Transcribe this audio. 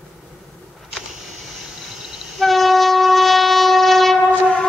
(no speech)